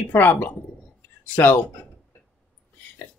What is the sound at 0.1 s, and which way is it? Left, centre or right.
A woman's voice, left.